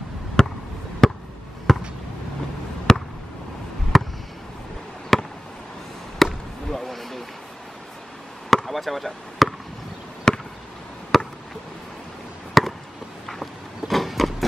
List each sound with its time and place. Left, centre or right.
0.4 s a sound: left
1.0 s basketball bounce: centre
2.9 s basketball bounce: centre
3.9 s a sound: centre
5.1 s fireworks: centre
6.2 s basketball bounce: centre
6.7 s a sound: centre
8.6 s basketball bounce: centre
10.3 s basketball bounce: left
11.1 s chop: centre
12.6 s chop: centre
13.8 s a sound: centre